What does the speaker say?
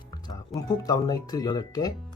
자, 움푹 다운라이트 8개,